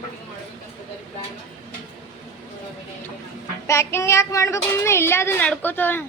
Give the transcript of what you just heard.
Packing ಯಾಕೆ ಮಾಡ್ಬೇಕು mummy? ಇಲ್ಲೇ ಅದು ನಡ್ಕೋತ.